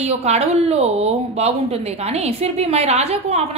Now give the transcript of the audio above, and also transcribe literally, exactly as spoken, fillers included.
ఈ యొక్క అడవుల్లో బాగుంటుంది కానీ, ఫిర్ భీ మై రాజాకు.